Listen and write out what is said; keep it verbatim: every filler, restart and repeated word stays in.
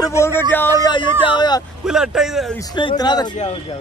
Phone का क्या हो गया, ये क्या हो गया? बोला अट्ठाईस, इसमें इतना।